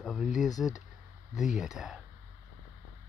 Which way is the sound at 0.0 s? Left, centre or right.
Centre.